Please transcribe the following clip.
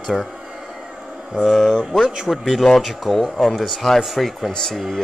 Which would be logical on this high frequency